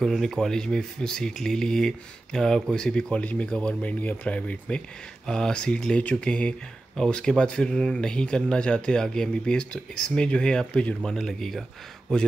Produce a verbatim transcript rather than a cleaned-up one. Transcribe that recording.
उन्होंने कॉलेज में सीट ले ली है, कोई से भी कॉलेज में, गवर्नमेंट या प्राइवेट में आ, सीट ले चुके हैं और उसके बाद फिर नहीं करना चाहते आगे M B B S, तो इसमें जो है आप पे जुर्माना लगेगा। वो।